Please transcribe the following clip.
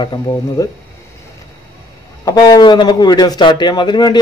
ഉണ്ടാക്കാൻ പോകുന്നത്. അപ്പോൾ നമുക്ക് വീഡിയോ സ്റ്റാർട്ട് ചെയ്യാം. അതിനുവേണ്ടി